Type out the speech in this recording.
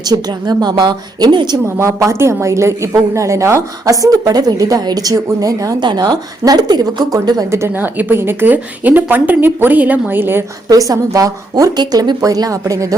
வச்சிடுறாங்க. மாமா என்னாச்சு மாமா? பாத்தியா மயிலு, இப்போ உன்னால நான் அசிங்கப்பட வேண்டியது ஆயிடுச்சு. உன்னை நான் தானா நடுத்தெருவுக்கு கொண்டு வந்துட்டேனா? இப்போ எனக்கு என்ன பண்றேன்னே புரியல மயிலு, பேசாம வா ஊருக்கே கிளம்பி போயிடலாம் அப்படின்னு.